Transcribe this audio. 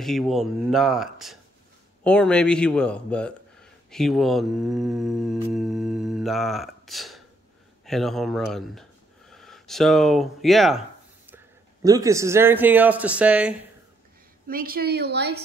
He will not. Or maybe he will, but he will not hit a home run. So, yeah. Lucas, is there anything else to say? Make sure you like,